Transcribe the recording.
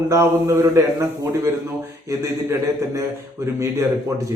ഉണ്ടാവുന്നവരുടെ എണ്ണം കൂടി വരുന്നു എന്ന് ഇതിന്റെ ഇടയിൽ തന്നെ ഒരു മീഡിയ റിപ്പോർട്ട് ചെയ്തു.